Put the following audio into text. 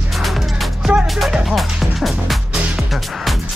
It's right there, it's right there. Oh.